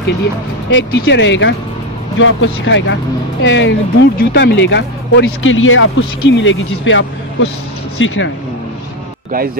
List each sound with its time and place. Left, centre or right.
0.7 s speech: left